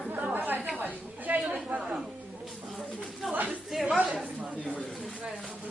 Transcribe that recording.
Давай, давай. Чаю не хватало. Ну, ладно, це ваше.